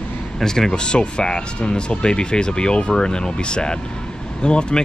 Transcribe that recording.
And it's gonna go so fast, and this whole baby phase will be over, and then we'll be sad. Then we'll have to make